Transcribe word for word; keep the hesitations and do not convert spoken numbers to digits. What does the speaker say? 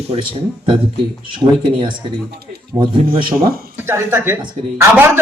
করেছেন, তাদেরকে সবাইকে নিয়ে আজকের এই মত বিনিময় সভা। জারি থাকে। আজকের এই আবার।